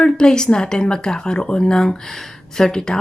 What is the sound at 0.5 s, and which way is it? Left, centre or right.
Speech, left.